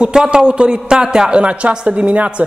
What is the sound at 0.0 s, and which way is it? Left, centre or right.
A woman's voice, centre.